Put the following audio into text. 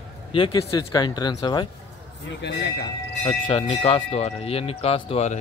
ये किस चीज़ का एंट्रेंस है भाई? निकलने का। अच्छा, निकास द्वार है, ये निकास द्वार है।